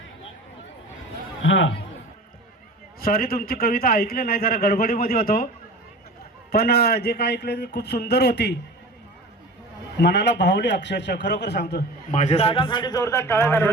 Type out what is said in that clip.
हा, सॉरी, तुमची कविता ऐकली नाही, जरा गडबडीमध्ये होतो, पण जे काय ऐकले ते खूप सुंदर होती, मनाला भावली अक्षरशः, खरोखर सांगतो. दादांसाठी जोरदार टाळ्या झाल्या.